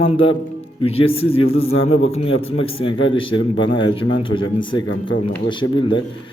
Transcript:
Zamanda ücretsiz yıldızname bakımı yaptırmak isteyen kardeşlerim bana Ercüment Hocam Instagram kanalına ulaşabilirler.